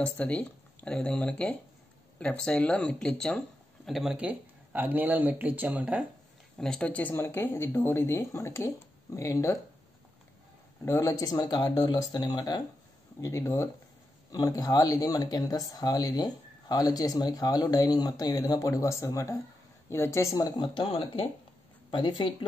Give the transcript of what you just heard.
వస్తుంది. అదేవిధంగా మనకి లెఫ్ట్ సైడ్లో మెట్లు ఇచ్చాం, అంటే మనకి ఆగ్నేయాల మెట్లు ఇచ్చామట. నెక్స్ట్ వచ్చేసి మనకి ఇది డోర్, ఇది మనకి మెయిన్ డోర్. డోర్లు వచ్చేసి మనకి 6 డోర్లు వస్తున్నాయి అన్నమాట. ఇది డోర్ మనకి హాల్, ఇది మనకి ఎంత హాల్, ఇది హాల్ వచ్చేసి మనకి హాలు డైనింగ్ మొత్తం ఈ విధంగా పొడుగు వస్తుంది అన్నమాట. ఇది వచ్చేసి మనకి మొత్తం మనకి 10 ఫీట్లు.